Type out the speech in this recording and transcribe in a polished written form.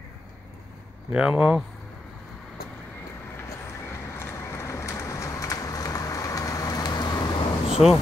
Andiamo. Su.